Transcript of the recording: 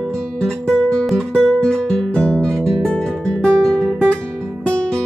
(no speech)